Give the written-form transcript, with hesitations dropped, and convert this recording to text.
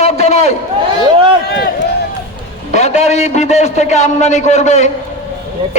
জানাই। ব্যাটারি বিদেশ থেকে আমদানি করবে।